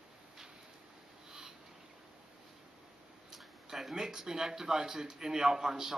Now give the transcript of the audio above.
Okay, the mech's been activated in the Alpine